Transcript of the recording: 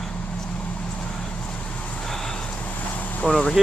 Going over here.